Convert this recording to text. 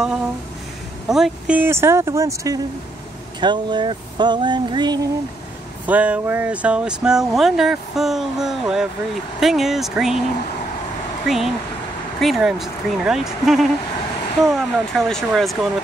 I like these other ones too. Colorful and green. Flowers always smell wonderful. Oh, everything is green. Green. Green rhymes with green, right? Oh, I'm not entirely sure where I was going with